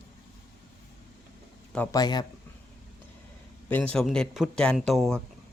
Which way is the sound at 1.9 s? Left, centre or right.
Centre.